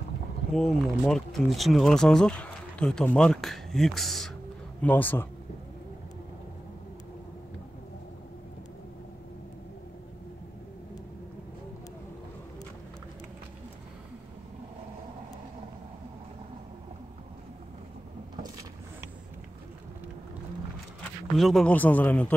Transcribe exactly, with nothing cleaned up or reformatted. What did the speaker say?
О, мына Марктын ичине карасаңыздар, Toyota Mark X унаасы. Бул жактан карасаңыздар эми.